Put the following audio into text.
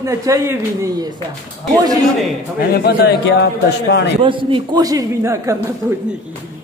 चाहिए भी नहीं ऐसा। कोशिश नहीं, हमें पता है कि आप तशपाने, बस नहीं, कोशिश भी ना करना सोचने की।